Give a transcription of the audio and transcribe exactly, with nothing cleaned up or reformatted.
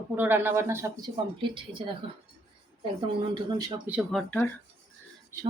পুরো রান্নাবান্না সব কিছু কমপ্লিট। এই যে দেখো, একদম উনুন টুনুন সব কিছু, ঘরটর।